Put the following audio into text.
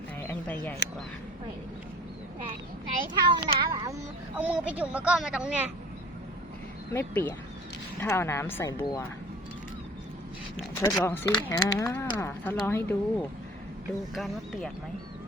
ไหนอันนี้ใบใหญ่กว่า ไหนไหนเท่าน้ำอะเอามือไปจุ่มแล้วก็มาตรงเนี้ย ไม่เปียก ถ้าเอาน้ำใส่บัวไหนทดลองสิทดลองให้ดู ดูกันว่าเปียกไหม